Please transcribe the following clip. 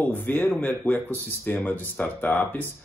O ecossistema de startups.